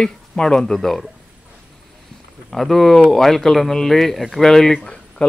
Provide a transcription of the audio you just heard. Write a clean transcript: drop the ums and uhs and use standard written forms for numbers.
ಮಾಡುವಂಥದ್ದು ಅವರು. ಅದು ಆಯಿಲ್ ಕಲರ್ನಲ್ಲಿ ಅಕ್ರಲಿಕ್.